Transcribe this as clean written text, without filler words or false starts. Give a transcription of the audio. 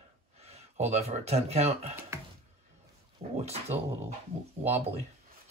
Hold that for a 10 count. Oh, it's still a little wobbly.